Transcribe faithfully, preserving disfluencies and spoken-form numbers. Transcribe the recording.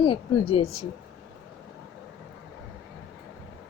একটু দিয়েছি।